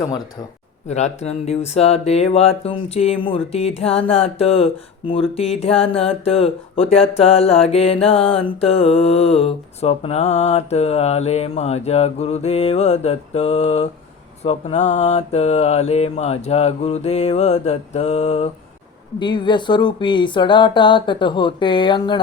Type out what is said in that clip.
समर्थ. रात्रंदिवसा देवा तुमची मूर्ती ध्यानात, मूर्ती ध्यानात, ओ त्याचा लागेना अंत. स्वप्नात आले माझ्या गुरुदेव दत्त, स्वप्नात आले माझ्या गुरुदेव दत्त. दिव्य स्वरूपी सडा टाकत होते अंगणात.